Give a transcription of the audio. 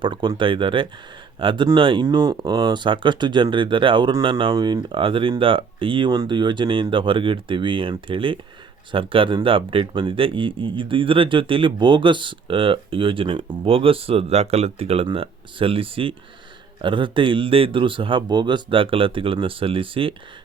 ಪಡ್ಕೊತಾ ಇದ್ದಾರೆ. ಅದನ್ನು ಇನ್ನೂ ಸಾಕಷ್ಟು ಜನರಿದ್ದಾರೆ, ಅವರನ್ನು ನಾವು ಅದರಿಂದ ಈ ಒಂದು ಯೋಜನೆಯಿಂದ ಹೊರಗಿಡ್ತೀವಿ ಅಂಥೇಳಿ ಸರ್ಕಾರದಿಂದ ಅಪ್ಡೇಟ್ ಬಂದಿದೆ. ಇದರ ಜೊತೆಯಲ್ಲಿ ಬೋಗಸ್ ಯೋಜನೆ, ಬೋಗಸ್ ದಾಖಲಾತಿಗಳನ್ನು ಸಲ್ಲಿಸಿ, ಅರ್ಹತೆ ಇಲ್ಲದೇ ಇದ್ದರೂ ಸಹ ಬೋಗಸ್ ದಾಖಲಾತಿಗಳನ್ನು ಸಲ್ಲಿಸಿ.